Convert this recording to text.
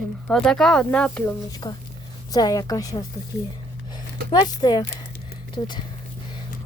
Отака одна пленочка. Це яка зараз тут є. Бачите, як тут.